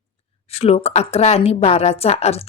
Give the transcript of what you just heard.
श्लोक 11 आणि 12चा अर्थ.